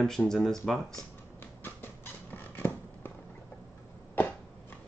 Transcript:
Redemptions in this box.